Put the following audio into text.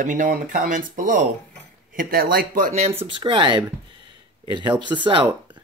Let me know in the comments below. Hit that like button and subscribe. It helps us out.